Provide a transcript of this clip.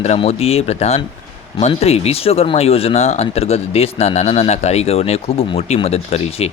મોદીએ પ્રધાનમંત્રી વિશ્વકર્મા યોજના અંતર્ગત દેશના નાના નાના કારીગરોને ખૂબ મોટી મદદ કરી છે.